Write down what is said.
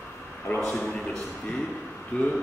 Alors c'est l'université de